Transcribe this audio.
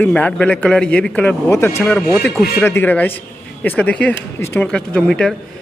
Matte black colour, ये भी colour बहुत अच्छा लग रहा है, बहुत ही खूबसूरत दिख रहा है गाइस। इसका देखिए इंस्ट्रूमेंट का जो मीटर।